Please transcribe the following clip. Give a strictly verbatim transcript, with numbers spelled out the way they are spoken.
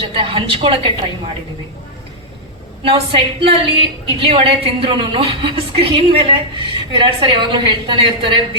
ಜೊತೆ ಹಂಚ್ಕೊಳ್ಳೋಕೆ ಟ್ರೈ ಮಾಡಿದೀವಿ. ನಾವು ಸೆಟ್ನಲ್ಲಿ ಇಡ್ಲಿ ವಡೆ ತಿಂದ್ರು ಸ್ಕ್ರೀನ್ ಮೇಲೆ ವಿರಾಟ್ ಸರ್ ಯಾವಾಗಲೂ ಹೇಳ್ತಾನೆ ಇರ್ತಾರೆ.